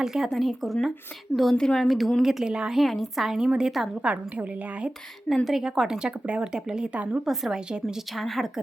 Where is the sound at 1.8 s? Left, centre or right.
Centre.